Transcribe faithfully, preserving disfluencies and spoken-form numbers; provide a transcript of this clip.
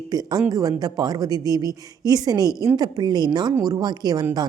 அங்கு வந்த பார்வதி தேவி, ஈசனே, இந்த பிள்ளை நான் உருவாக்கியவன்தான்.